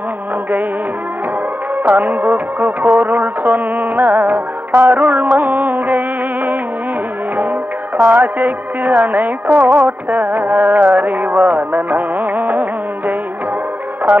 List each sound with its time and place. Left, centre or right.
1.8 s music: right
8.0 s music: right